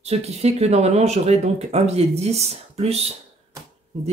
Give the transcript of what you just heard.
Ce qui fait que normalement j'aurai donc un billet de 10 plus des